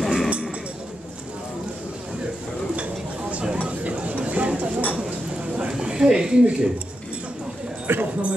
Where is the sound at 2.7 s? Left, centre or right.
Right.